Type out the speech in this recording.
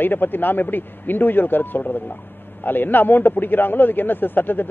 ரைடை பற்றி நாம் எப்படி இண்டிவிஜுவல் கருத்து சொல்கிறதுங்கண்ணா? அதில் என்ன அமௌண்ட்டை பிடிக்கிறாங்களோ அதுக்கு என்ன சட்டத்திட்டத்தில்.